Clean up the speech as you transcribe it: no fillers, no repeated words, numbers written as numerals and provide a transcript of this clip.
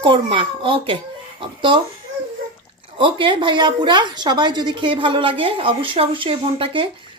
কোরমা। ওকে, তো ওকে ভাইয়া আপুরা সবাই যদি খেয়ে ভালো লাগে অবশ্যই অবশ্যই এই বোনটাকে।